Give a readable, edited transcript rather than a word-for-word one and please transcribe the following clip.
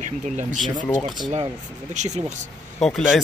الحمد لله مزيانه. في الوقت. تبارك الله، داكشي في الوقت. Donc العين.